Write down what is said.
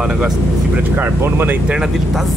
O negócio de fibra de carbono, mano, a interna dele tá